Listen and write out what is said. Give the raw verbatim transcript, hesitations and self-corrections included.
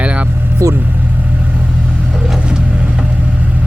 แล้วครับ ฝุ่น